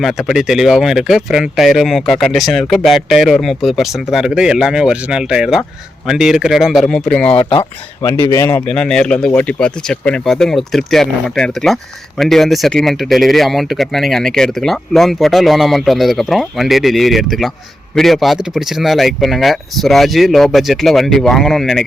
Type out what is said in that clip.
மற்றபடி தெளிவாகவும் இருக்குது. ஃப்ரண்ட் டயரு மூக்கா கண்டிஷன் இருக்குது. பேக் டயர் ஒரு 30% தான் இருக்குது. எல்லாமே ஒரிஜினல் டயர் தான். வண்டி இருக்கிற இடம் தருமபுரி மாவட்டம். வண்டி வேணும் அப்படின்னா நேரில் வந்து ஓட்டி பார்த்து, செக் பண்ணி பார்த்து, உங்களுக்கு திருப்தியாக இருந்தால் மட்டும் எடுத்துக்கலாம். வண்டி வந்து settlement delivery, amount கட்டினா நீங்கள் அன்றைக்கே எடுத்துக்கலாம். லோன் போட்டால் லோன் அமௌண்ட் வந்ததுக்கப்புறம் வண்டியை டெலிவரி எடுத்துக்கலாம். வீடியோ பார்த்துட்டு பிடிச்சிருந்தா லைக் பண்ணுங்கள். சுராஜ் லோ பட்ஜெட்டில் வண்டி வாங்கணும்னு நினைக்கிறேன்.